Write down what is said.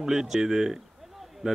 Semplice.